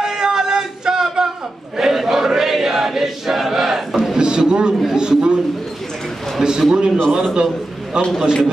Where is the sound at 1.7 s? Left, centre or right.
Centre.